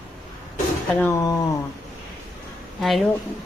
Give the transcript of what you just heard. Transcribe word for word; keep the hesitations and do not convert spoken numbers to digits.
พนอ อะไรลูก